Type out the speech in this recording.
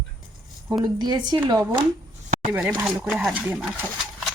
হলুদ দিয়েছি, লবণ। এবারে ভালো করে হাত দিয়ে মাখাবো।